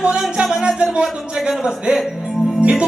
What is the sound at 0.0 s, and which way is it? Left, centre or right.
Music, right.